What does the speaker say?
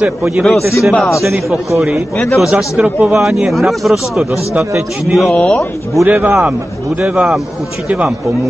Podívejte se na ceny v okolí. To zastropování je naprosto dostatečné. Určitě vám pomůže.